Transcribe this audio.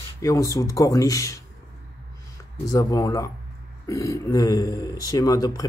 Et on soude corniche. Nous avons là le schéma de